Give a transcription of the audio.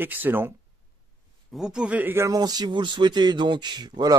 Excellent. Vous pouvez également, si vous le souhaitez, donc voilà,